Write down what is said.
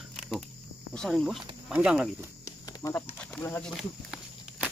Tuh, besar ini bos, panjang lagi tuh. Mantap, belah lagi bosku.